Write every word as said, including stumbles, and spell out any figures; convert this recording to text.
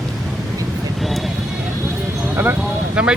แล้วทำไม